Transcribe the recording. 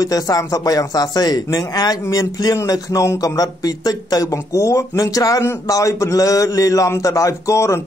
ទៅ33អង្សាសេ និងអាចមានភ្លៀងនៅក្នុងកម្រិតពីតិចទៅបង្គួរ និងច្រើនដោយពន្លឺលាយឡំទៅដោយផ្គររន្